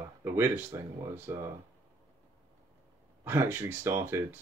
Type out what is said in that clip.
The weirdest thing was I actually started